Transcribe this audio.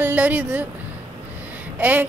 നല്ലൊരിത്.